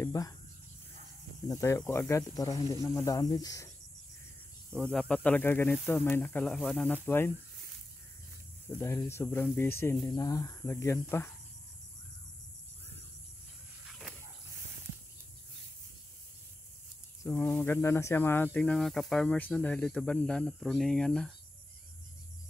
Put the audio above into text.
Iba. Pinatayo ko agad para hindi na madamage. So dapat talaga ganito, may nakalahuan na twine. So dahil sobrang busy, hindi na lagyan pa. So maganda na siya mga tingnan mga ka-farmers no, dahil dito banda na pruningan na.